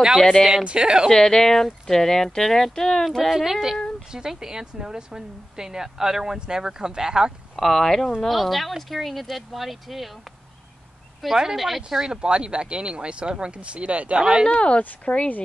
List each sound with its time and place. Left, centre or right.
0.2 s speech: centre
0.7 s speech: centre
1.1 s speech: centre
7.6 s speech: centre
11.1 s speech: centre
12.1 s speech: centre
14.5 s speech: left